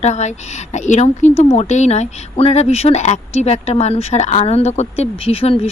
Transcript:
হয়, এরম কিন্তু মোটেই নয়। ওনারা ভীষণ অ্যাক্টিভ একটা মানুষ আর আনন্দ করতে ভীষণ।